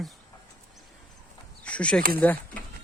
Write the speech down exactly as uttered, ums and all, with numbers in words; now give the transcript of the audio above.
Şu şekilde.